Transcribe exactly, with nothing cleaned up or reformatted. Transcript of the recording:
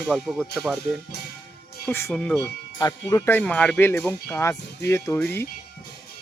গল্প করতে পারবেন। খুব সুন্দর। আর পুরোটাই মার্বেল এবং কাঁচ দিয়ে তৈরি।